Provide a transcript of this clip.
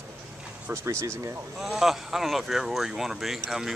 First preseason game? I don't know if you're ever where you want to be. I mean,